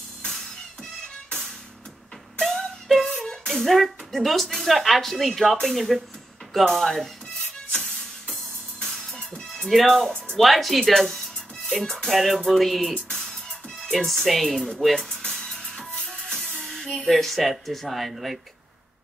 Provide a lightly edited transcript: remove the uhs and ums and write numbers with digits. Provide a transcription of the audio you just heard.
Is there, those things are actually dropping in God. You know, YG does incredibly insane with their set design. Like,